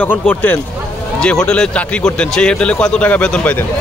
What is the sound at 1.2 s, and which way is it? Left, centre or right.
A man's voice, centre.